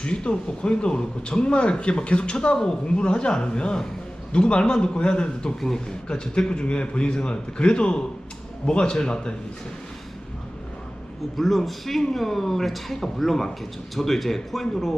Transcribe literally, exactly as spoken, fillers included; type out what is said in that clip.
주식도 그렇고 코인도 그렇고 정말 이렇게 막 계속 쳐다보고 공부를 하지 않으면 누구 말만 듣고 해야 되는데 또 그니까요. 그러니까 재테크 중에 본인 생각할 때 그래도 뭐가 제일 낫다 이게 있어요? 뭐 물론 수익률의 차이가 물론 많겠죠. 저도 이제 코인으로.